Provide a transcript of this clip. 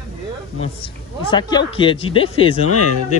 Mas isso aqui é o que? É de defesa, não é?